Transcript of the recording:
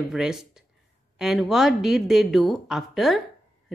Everest? And what did they do after?